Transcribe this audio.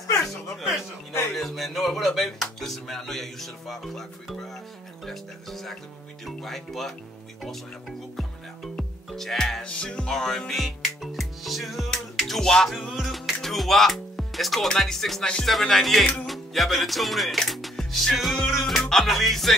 Official, official. You know what it is, man. Noah, what up, baby? Listen, man, I know y'all used to the 5 o'clock free ride, and that is exactly what we do, right? But we also have a group coming out. Jazz, R&B, doo-wop, doo-wop. It's called 96, 97, 98. Y'all better tune in. I'm the lead singer.